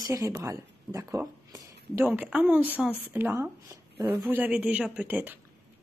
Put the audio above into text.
Cérébral, d'accord? Donc, à mon sens, là, vous avez déjà peut-être